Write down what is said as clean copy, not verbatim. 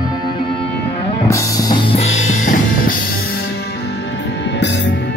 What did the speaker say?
(no speech)